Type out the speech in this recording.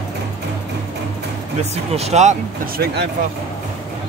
Den Zyklus starten, dann schwenkt einfach.